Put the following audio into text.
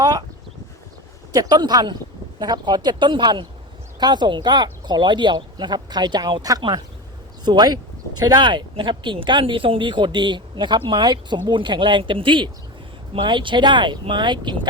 7ต้นพันนะครับ ขอ7ต้นพัน ค่าส่งก็ขอ100เดียวนะครับ ใครจะเอาทักมา สวยใช้ได้นะครับ กิ่งก้านดีทรงดีโขดดีนะครับ ไม้สมบูรณ์แข็งแรงเต็มที่ ไม้ใช้ได้ ไม้กิ่ง